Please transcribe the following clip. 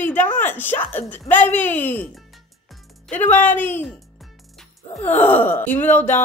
Don, shut, baby. Anybody? Ugh. Even though Don